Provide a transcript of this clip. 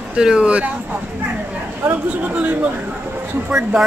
Truth. Parang gusto ko tuloy mag super dark.